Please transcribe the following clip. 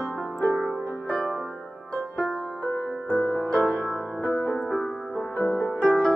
(no speech)